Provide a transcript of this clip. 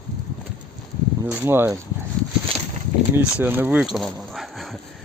Не знаю. Місія не виконана.